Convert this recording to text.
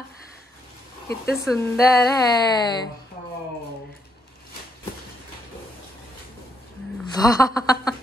कितने सुंदर है। वाह।